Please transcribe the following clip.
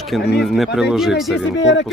Не приложився він.